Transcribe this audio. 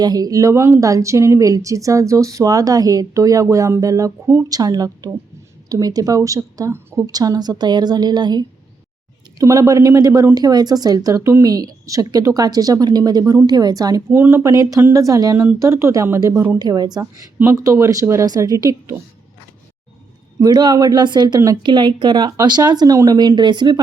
आहे. लवंग, दालचिनी आणि वेलचीचा जो स्वाद आहे तो या गुळांब्याला खूप छान लागतो. तुम्ही इथे पाहू शकता, खूप छान असा तयार झालेला आहे. तुम्हाला बरणीमध्ये भरून ठेवायचं असेल तर तुम्ही शक्यतो काचेच्या भरणीमध्ये भरून ठेवायचा आणि पूर्णपणे थंड झाल्यानंतर तो त्यामध्ये भरून ठेवायचा, मग तो वर्षभरासाठी टिकतो. व्हिडिओ आवडला असेल तर नक्की लाईक करा. अशाच नवनवीन रेसिपी.